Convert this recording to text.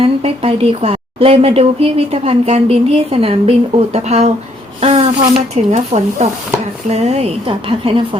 งั้นไปไปดีกว่า เลยมาดูพิพิธภัณฑ์การบินที่สนามบินอู่ตะเภา พอมาถึงฝนตกหนักเลย จอดพักให้น้ำฝน